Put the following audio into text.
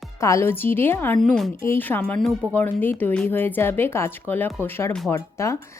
কালো জিরে আর নুন, এই সামান্য উপকরণ দিয়েই তৈরি হয়ে যাবে কাঁচকলা খোসার ভর্তা।